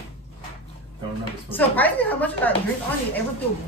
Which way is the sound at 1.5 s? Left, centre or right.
Centre.